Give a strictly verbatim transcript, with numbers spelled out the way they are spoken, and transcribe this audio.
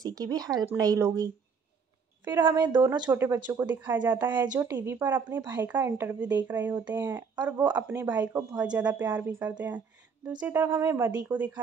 की भी हेल्प नहीं लोगी। फिर हमें दोनों छोटे बच्चों को दिखाया जाता है जो टीवी पर अपने भाई का इंटरव्यू देख रहे होते हैं और वो अपने भाई को बहुत ज़्यादा प्यार भी करते हैं। दूसरी तरफ हमें वदी को दिखाया।